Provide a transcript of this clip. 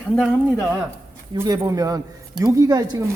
단단합니다. 요게 보면 여기가 지금.